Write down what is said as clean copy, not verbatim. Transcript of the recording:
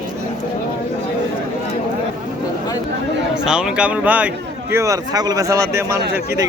সাউন কামরুল ভাই, কি ব্যাপার, ছাগল বেচা বাদ দিয়ে মানুষের কি দেখে?